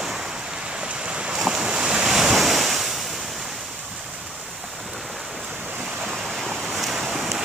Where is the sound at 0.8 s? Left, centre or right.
Centre.